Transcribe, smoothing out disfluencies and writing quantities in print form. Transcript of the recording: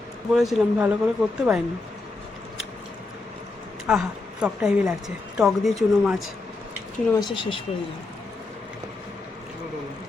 বলেছিলাম ভালো করে করতে পারিনি। আহা, টকটা হেভি লাগছে। টক দিয়ে চুনো মাছ, চুনো মাছটা শেষ করে দিলাম।